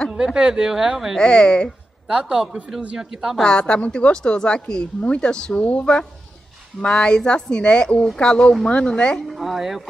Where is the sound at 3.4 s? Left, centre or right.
Centre.